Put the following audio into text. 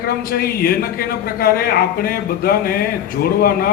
કાર્યક્રમ છે એ યેન કેન પ્રકારે આપણે બધાને જોડવાના.